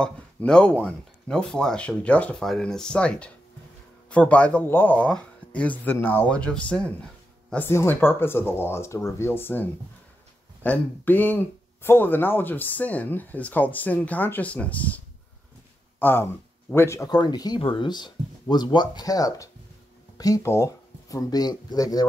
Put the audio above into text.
No one, no flesh shall be justified in his sight. For by the law is the knowledge of sin. That's the only purpose of the law, is to reveal sin. And being full of the knowledge of sin is called sin consciousness, which, according to Hebrews, was what kept people from being, they were